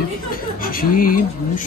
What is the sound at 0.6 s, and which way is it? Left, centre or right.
Speech, left.